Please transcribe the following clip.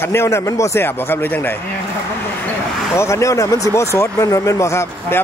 คันแนวนั้นมันบ่แซ่บบ่ครับ หรือจั่งใด แม่นครับ มันบ่แซ่บ อ๋อ คันแนวนั้นมันสิบ่สด แม่นบ่ครับ แบบ